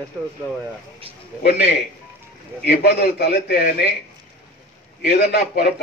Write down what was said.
కొన్ని ఇబ్బందులు తలెత్తాయని ఏదన్నా పొరపాటు.